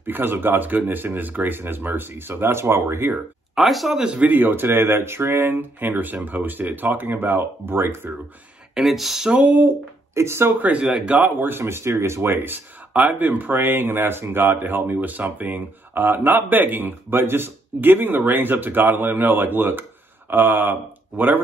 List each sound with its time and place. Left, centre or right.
0.0 s speech: right
3.5 s speech: centre
4.0 s speech: centre
8.7 s speech: centre
9.4 s speech: right
10.1 s speech: right
10.6 s speech: right
11.4 s speech: right